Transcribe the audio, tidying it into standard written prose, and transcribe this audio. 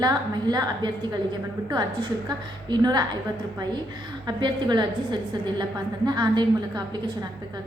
ಮಹಿಳಾ ಅಭ್ಯರ್ಥಿಗಳಿಗೆ ಬಂದ್ಬಿಟ್ಟು ಅರ್ಜಿ ಶುಲ್ಕ 250 ರೂಪಾಯಿ. ಅಭ್ಯರ್ಥಿಗಳು ಅರ್ಜಿ ಸಲ್ಲಿಸೋದಿಲ್ಲಪ್ಪ ಅಂತಂದರೆ ಆನ್ಲೈನ್ ಮೂಲಕ ಅಪ್ಲಿಕೇಶನ್ ಹಾಕಬೇಕಾಗುತ್ತೆ.